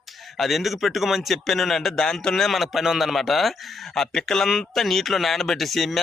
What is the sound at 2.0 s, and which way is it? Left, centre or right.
Speech, centre.